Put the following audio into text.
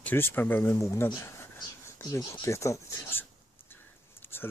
Krusbären börjar bli mogna nu. Det blir gott att äta lite kanske. Så.